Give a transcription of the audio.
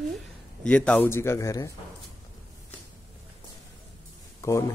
ये ताऊ जी का घर है। कौन?